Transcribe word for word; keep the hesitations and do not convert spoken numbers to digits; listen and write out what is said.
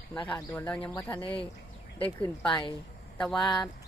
นะคะโดนแล้วยังบ่ทันได้ได้ขึ้นไป แต่ว่า